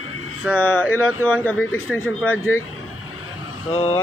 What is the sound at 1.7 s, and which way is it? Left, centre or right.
Speech, left.